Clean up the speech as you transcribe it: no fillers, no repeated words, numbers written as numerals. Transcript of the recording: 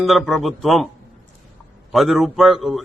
కేంద్ర ప్రభుత్వం 10 రూపాయలు.